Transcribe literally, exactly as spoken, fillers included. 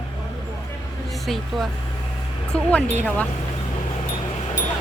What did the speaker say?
สี่ตัว คืออ้วนดีเถอะวะ